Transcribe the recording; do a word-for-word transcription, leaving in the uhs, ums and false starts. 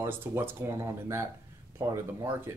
To what's going on in that part of the market.